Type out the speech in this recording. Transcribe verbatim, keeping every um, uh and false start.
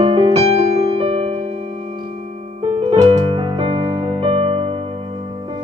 (no speech)